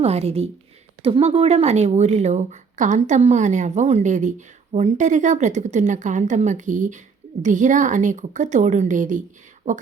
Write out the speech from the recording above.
వారిది. తుమ్మగూడెం అనే ఊరిలో కాంతమ్మ అనే అవ్వ ఉండేది. ఒంటరిగా బ్రతుకుతున్న కాంతమ్మకి ధీరా అనే కుక్క తోడుండేది. ఒక.